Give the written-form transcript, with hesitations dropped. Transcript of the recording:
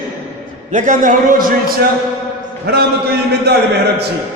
Яка нагороджується грамотою і медалями гравці.